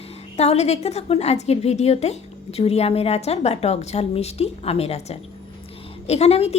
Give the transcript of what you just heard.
তাহলে দেখতে থাকুন আজকের ভিডিওতে ঝুরি আমের আচার বা টক ঝাল মিষ্টি আমের আচার। এখানে আমি